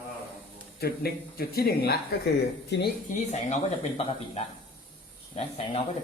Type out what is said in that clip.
จุดหนึ่งจุดที่หนึ่งละก็คือทีนี้แสงเงาก็จะเป็นปกติละ นะแสงเงาก็จะ